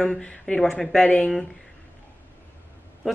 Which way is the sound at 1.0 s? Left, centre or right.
Left.